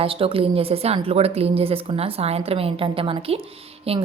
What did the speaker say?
Stove clean చేసేసి అంట్లు కూడా క్లీన్ చేసేసుకున్నాను. సాయంత్రం ఏంటంటే మనకి ఇంకా.